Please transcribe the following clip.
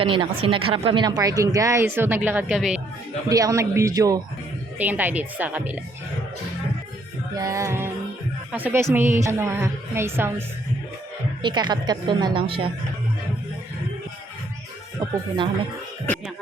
Kanina kasi nagharap kami ng parking, guys. So naglakad kami. Hindi ako nag-video. Tingin tayo dito sa kabila. Yan. Kaso guys, may ano ha, may sounds. Ikakat-kat ko na lang siya. Upo po na kami. Yan.